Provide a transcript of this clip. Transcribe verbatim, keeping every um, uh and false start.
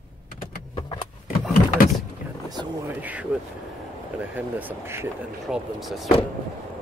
Let's get this over, I should. Gonna handle some shit and problems as well.